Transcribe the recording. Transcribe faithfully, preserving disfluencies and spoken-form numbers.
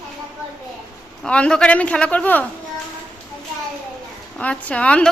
অন্ধকারে আমি খেলা করব? আচ্ছা, অন্ধ।